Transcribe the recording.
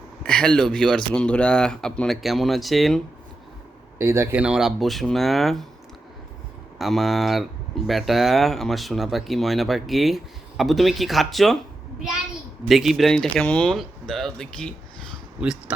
Hello viewers বন্ধুরা, আপনারা কেমন আছেন? এই দেখেন আমার আব্বু সোনা, আমার বেটা, আমার সোনা পাখি, ময়না পাখি। আব্বু তুমি কি খাচ্ছ? বিরিয়ানি। দেখি বিরিয়ানিটা কেমন, দাঁড়াও দেখি।